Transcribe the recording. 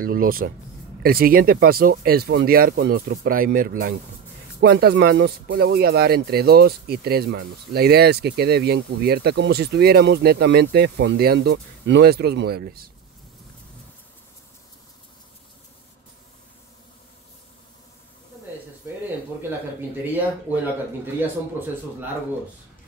Celulosa. El siguiente paso es fondear con nuestro primer blanco. ¿Cuántas manos? Pues le voy a dar entre 2 y 3 manos. La idea es que quede bien cubierta, como si estuviéramos netamente fondeando nuestros muebles. No se me desesperen, porque la carpintería o en la carpintería son procesos largos.